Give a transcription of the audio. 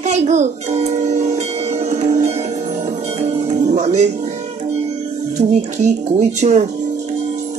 গো। মানে তুমি কি কইছো?